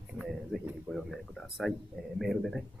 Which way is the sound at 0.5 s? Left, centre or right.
Centre.